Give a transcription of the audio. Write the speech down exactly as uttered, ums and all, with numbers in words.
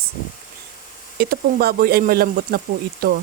Ito pong baboy ay malambot na po ito.